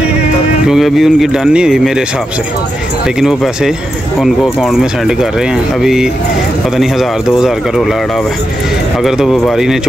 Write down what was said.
क्योंकि अभी उनकी डन नहीं हुई मेरे हिसाब से, लेकिन वो पैसे उनको अकाउंट में सेंड कर रहे हैं। अभी पता नहीं 1000-2000 का रोला अड़ा हुआ है। अगर तो व्यापारी ने।